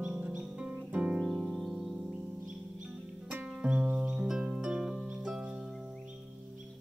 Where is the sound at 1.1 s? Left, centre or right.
Centre.